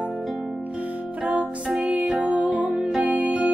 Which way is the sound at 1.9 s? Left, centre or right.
Right.